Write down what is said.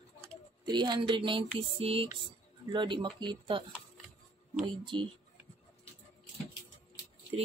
396. Lo, di makita. May G.